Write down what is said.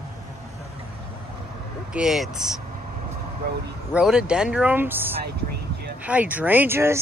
Look at rhododendrons, hydrangeas.